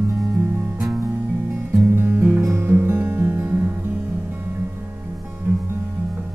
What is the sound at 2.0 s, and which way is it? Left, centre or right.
Music, right.